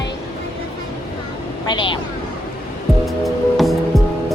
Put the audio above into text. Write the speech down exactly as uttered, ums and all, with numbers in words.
ไปแล้ว